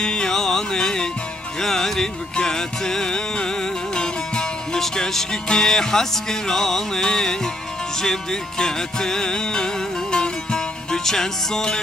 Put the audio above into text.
Jiyanê xerîb ketim, mişkeşkikê hezkiranê jê dûr ketim. Bi çend salê.